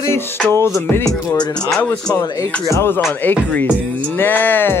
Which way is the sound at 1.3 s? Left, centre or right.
Left.